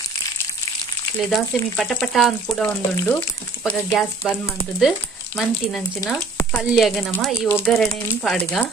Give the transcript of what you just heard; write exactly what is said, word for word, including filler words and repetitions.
ದಾಸೆಮಿ ಪಟ ಪಟ ಅಂತ ಪುಡ ಒಂದುಂಡು. ಅಪಗ ಗ್ಯಾಸ್ ಬಂದ್ ಮಂತದ್ದು ಮಂತಿನಂಚಿನ ಪಲ್ಯಗ ನಮ ಈ ಒಗ್ಗರಣೆಯನ್ನು ಪಾಡ್ಗ.